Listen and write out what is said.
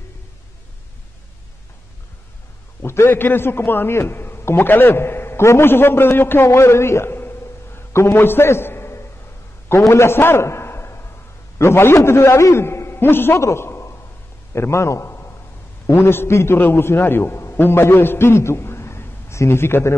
Ustedes quieren ser como Daniel, como Caleb, como muchos hombres de Dios que vamos a ver hoy día, como Moisés, como Eleazar, los valientes de David, muchos otros. Hermano, un espíritu revolucionario, un mayor espíritu, significa tener